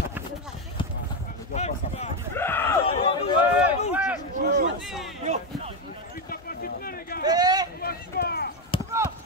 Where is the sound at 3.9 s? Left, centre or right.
Centre.